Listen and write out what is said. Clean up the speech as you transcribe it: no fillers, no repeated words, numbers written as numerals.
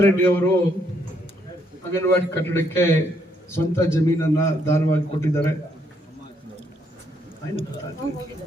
ರೆಡ್ಡಿ ಅವರು ಅಂಗನವಾಡಿ ಕಟ್ಟಡಕ್ಕೆ ಸ್ವಂತ ಜಮೀನನ್ನ ದಾನವಾಗಿ ಕೊಟ್ಟಿದ್ದಾರೆ.